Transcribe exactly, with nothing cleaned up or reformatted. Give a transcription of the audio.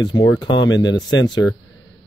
Is more common than a sensor.